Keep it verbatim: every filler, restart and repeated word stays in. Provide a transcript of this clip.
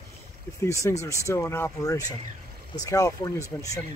If these things are still in operation, because California's been shutting